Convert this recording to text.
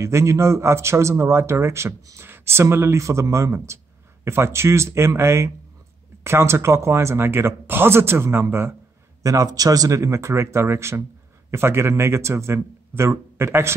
Then you know I've chosen the right direction. Similarly for the moment. If I choose MA counterclockwise and I get a positive number, then I've chosen it in the correct direction. If I get a negative, then it actually